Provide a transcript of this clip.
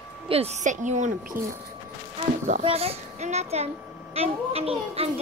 I'm gonna set you on a peanut. Brother, I'm not done. I'm.